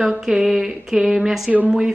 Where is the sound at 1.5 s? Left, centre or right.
Right.